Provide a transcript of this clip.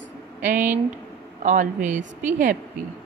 and always be happy.